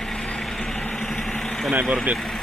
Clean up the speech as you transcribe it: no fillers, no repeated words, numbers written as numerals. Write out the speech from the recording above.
Că n-ai vorbit.